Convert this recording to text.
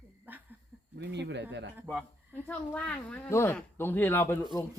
ไม่มีผู้ใดแต่ละ บ่ มันช่องว่างมั้ง นู่นตรงที่เราไปลง